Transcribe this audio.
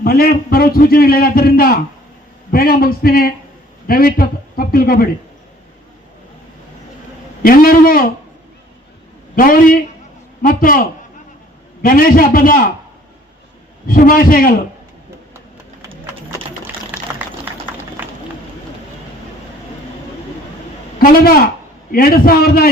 ಮಳೆ ಬರೋ ಸೂಚನೆಗಳಿದೆ, ಆದ್ದರಿಂದ ಬೇಗ ಮುಗಿಸ್ತೀನಿ, ದಯವಿಟ್ಟು ತಪ್ಪು ತಿಳ್ಕೊಬೇಡಿ. ಎಲ್ಲರಿಗೂ ಗೌರಿ ಮತ್ತು ಗಣೇಶ ಹಬ್ಬದ ಶುಭಾಶಯಗಳು. ಕಳೆದ 2000.